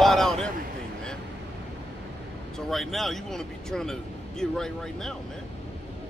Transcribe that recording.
Blot out everything, man. So right now, you want to be trying to get right right now, man.